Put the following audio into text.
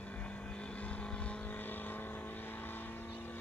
(no speech)